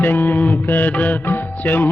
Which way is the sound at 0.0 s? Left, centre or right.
Left.